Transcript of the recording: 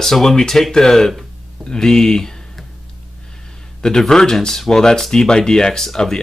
So when we take the divergence, well, that's d by dx of the